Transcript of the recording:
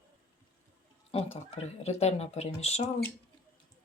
Отак ретельно перемішали.